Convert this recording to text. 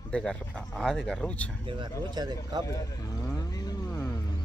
De garrucha. De garrucha, de cable.